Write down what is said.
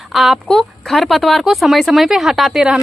आपको खरपतवार को समय समय पे हटाते रहना।